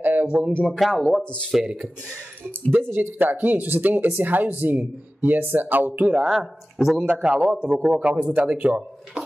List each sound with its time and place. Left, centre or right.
0.0 s a sound: right
0.7 s speech: centre
1.2 s speech: left
2.8 s speech: right
6.1 s speech: centre
7.1 s speech: right